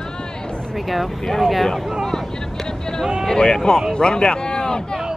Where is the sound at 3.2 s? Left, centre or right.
Left.